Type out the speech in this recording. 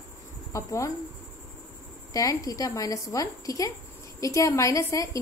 upon tan theta minus 1, ठीक है। ये क्या है, माइनस है।